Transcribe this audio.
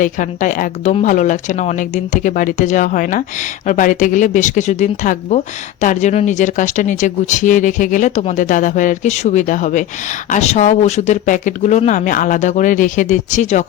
এখানটায় একদম ভালো লাগছে না, অনেক দিন থেকে বাড়িতে যাওয়া হয় না। আর বাড়িতে গেলে বেশ কিছুদিন থাকবো, তার জন্য নিজের কাজটা নিজে গুছিয়ে রেখে গেলে তোমাদের দাদাভাইয়ের আর কি সুবিধা হবে। আর সব ওষুধের প্যাকেটগুলো না আমি আলাদা করে রেখে দিচ্ছি, যখন।